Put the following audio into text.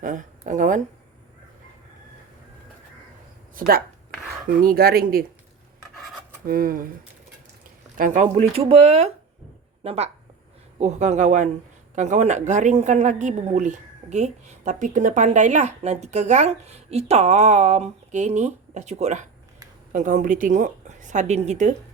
Ha, kawan-kawan. Sedap. Ni garing dia. Kawan-kawan boleh cuba. Nampak? Oh, kawan-kawan. Kawan-kawan nak garingkan lagi pun boleh. Okey. Tapi kena pandailah. Nanti kerang hitam. Okey, ni dah cukup dah. Kawan-kawan boleh tengok sardin kita.